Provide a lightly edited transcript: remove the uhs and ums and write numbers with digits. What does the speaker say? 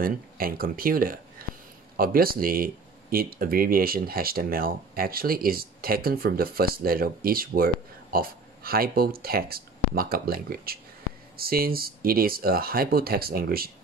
And computer. Obviously, its abbreviation HTML actually is taken from the first letter of each word of Hypertext Markup Language. Since it is a hypertext language,